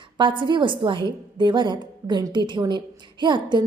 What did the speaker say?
पाचवी वस्तू आहे देवाऱ्यात घंटी ठेवणे. हे अत्यंत.